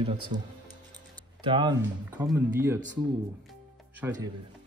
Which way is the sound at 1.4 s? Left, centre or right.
Centre.